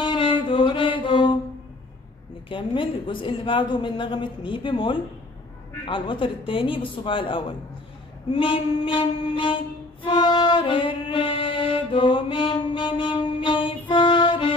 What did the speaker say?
ري دو ري دو. نكمل الجزء اللي بعده من نغمة مي بيمول على الوتر الثاني بالصباع الأول. مي مي مي فا ري ري دو مي مي مي مي فا ري.